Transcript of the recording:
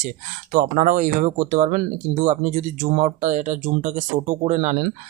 তো আপনারাও এইভাবে করতে পারবেন, কিন্তু আপনি যদি জুম আউটটা, এটা জুমটাকে ছোটো করে না নেন।